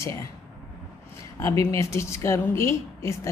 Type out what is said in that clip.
है। अभी मैं स्टिच करूँगी इस तरह।